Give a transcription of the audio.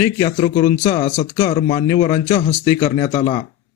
अनेक यात्रेकरूंचा सत्कार मान्यवरांच्या हस्ते करण्यात आला.